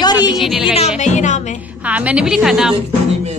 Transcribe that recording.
और ये नाम है, ये नाम है। हाँ मैंने भी लिखा नाम।